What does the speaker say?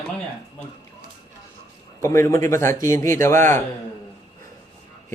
มั้งเนี่ยมัน ก็ไม่รู้มันเป็นภาษาจีนพี่แต่ว่า เออ